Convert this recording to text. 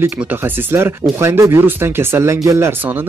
Mutaxassislar Uxanda virusdan kasallanganlar sonini.